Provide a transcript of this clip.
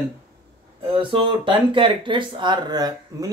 So 10 characters are.